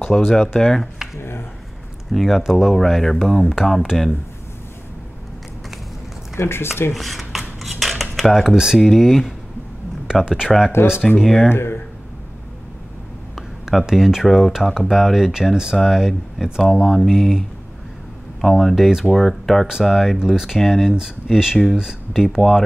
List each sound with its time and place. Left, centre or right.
0.0 s speech: centre
0.6 s speech: centre
2.1 s speech: centre
6.3 s speech: left
6.9 s a sound: centre
7.8 s cutlery: centre
8.7 s speech: centre
10.8 s speech: left
11.1 s speech: centre
11.4 s speech: left
13.7 s speech: centre
18.4 s speech: centre